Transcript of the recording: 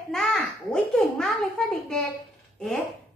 หน้าโอ้ยเก่งมากเลยค่ะเด็กๆ เอ๊ะ